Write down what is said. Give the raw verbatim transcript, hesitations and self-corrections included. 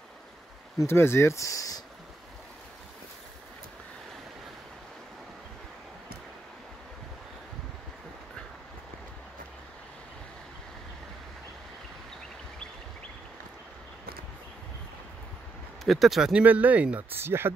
من تمازيرت. تدفعتني ملايين السياحة.